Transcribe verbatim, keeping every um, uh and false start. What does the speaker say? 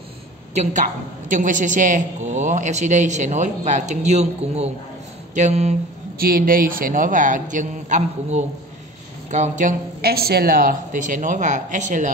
Chân cộng, chân vê xê xê của lờ xê đê sẽ nối vào chân dương của nguồn, chân giê en đê sẽ nối vào chân âm của nguồn, còn chân ét xê lờ thì sẽ nối vào ét xê lờ.